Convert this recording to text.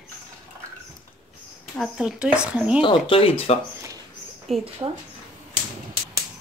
عاد تردو يسخن ياك؟ تردو يدفى. يدفى.